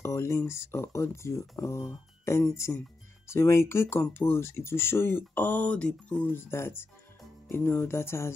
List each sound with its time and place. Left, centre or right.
0.0 s speech: left; by 6.2 s centre
6.2 s speech: left